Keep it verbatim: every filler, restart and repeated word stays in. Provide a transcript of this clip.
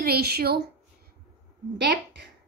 Ratio, debt.